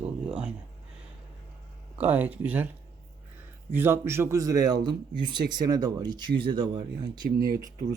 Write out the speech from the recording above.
Oluyor aynen. Gayet güzel. 169 liraya aldım. 180'e de var, 200'e de var. Yani kim neye tutturursa.